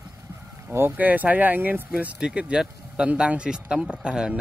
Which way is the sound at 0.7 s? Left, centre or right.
Right.